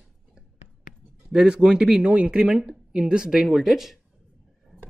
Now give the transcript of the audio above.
There is going to be no increment in this drain voltage.